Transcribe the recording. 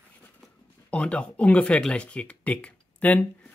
Und auch ungefähr gleich dick. Denn